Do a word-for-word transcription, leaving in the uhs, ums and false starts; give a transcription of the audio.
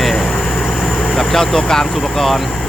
กับเจ้าตัวกลางสุปกรณ์